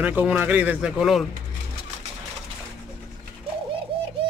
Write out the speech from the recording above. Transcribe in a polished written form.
Viene con una gris de este color.